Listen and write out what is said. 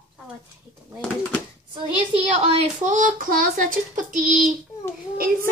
I will take it later. So here's the full of clothes. I just put the inside.